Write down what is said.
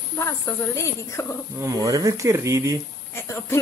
Basta, solletico. Amore, perché ridi? Ho appena